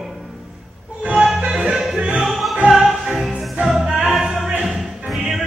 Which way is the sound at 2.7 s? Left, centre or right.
Centre.